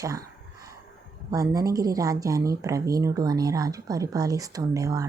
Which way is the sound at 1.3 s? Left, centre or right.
Centre.